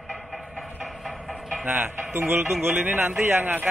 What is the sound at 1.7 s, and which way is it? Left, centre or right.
Speech, right.